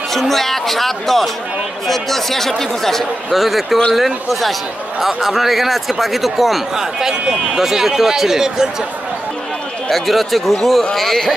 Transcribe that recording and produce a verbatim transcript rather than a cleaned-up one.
শূন্য এক সাত দশ চোদ্দো ছিয়াষট্টি পঁচাশি। দর্শক দেখতে পারলেন, পঁচাশি। আপনার এখানে আজকে পাখি তো কম। দর্শক দেখতে পাচ্ছিলেন, একজোড়া হচ্ছে ঘুঘু।